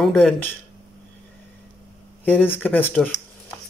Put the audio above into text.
And here is capacitor.